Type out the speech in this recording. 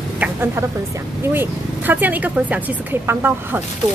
感恩他的分享，因为他这样的一个分享，其实可以帮到很多。